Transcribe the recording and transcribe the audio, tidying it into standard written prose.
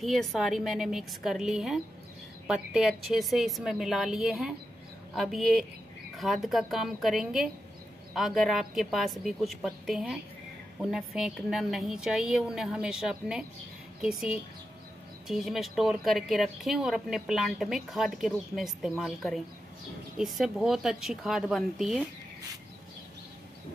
ये सारी मैंने मिक्स कर ली है, पत्ते अच्छे से इसमें मिला लिए हैं। अब ये खाद का काम करेंगे। अगर आपके पास भी कुछ पत्ते हैं उन्हें फेंकना नहीं चाहिए, उन्हें हमेशा अपने किसी चीज़ में स्टोर करके रखें और अपने प्लांट में खाद के रूप में इस्तेमाल करें। इससे बहुत अच्छी खाद बनती है।